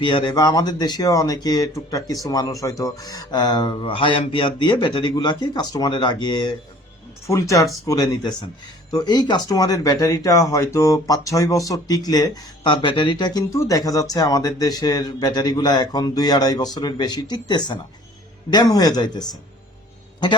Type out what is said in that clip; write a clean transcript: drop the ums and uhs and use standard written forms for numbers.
অ্যাম্পিয়ারে, বা আমাদের দেশেও অনেকে টুকটাক কিছু মানুষ হয়তো হাই অ্যাম্পিয়ার দিয়ে ব্যাটারিগুলাকে কাস্টমারের আগে ফুল চার্জ করে নিতেছেন। তো এই কাস্টমারের ব্যাটারিটা হয়তো 5-6 বছর টিকলে তার ব্যাটারিটা কিন্তু দেখা যাচ্ছে আমাদের দেশের ব্যাটারিগুলা এখন 2-2.5 বছরের বেশি টিকতেছে না, ড্যাম হয়ে যাইতেছে। এটা।